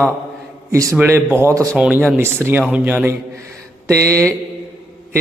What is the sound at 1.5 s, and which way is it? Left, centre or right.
Speech, right.